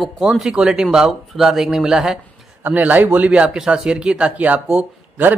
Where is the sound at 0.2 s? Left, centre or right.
Centre.